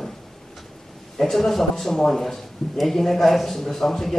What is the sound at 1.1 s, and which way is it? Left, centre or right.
A man's voice, centre.